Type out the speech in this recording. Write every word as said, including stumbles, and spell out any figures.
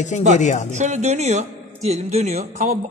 Bak, geriye alıyor. Şöyle dönüyor. Diyelim dönüyor. Ama.